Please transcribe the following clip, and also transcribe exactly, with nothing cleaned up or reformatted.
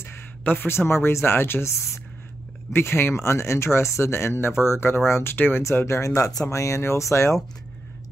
But for some odd reason, I just became uninterested and never got around to doing so during that semi-annual sale.